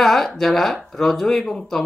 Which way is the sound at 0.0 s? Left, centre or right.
Centre.